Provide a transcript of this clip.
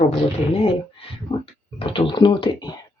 Пробувати і нею, от, потолкнути.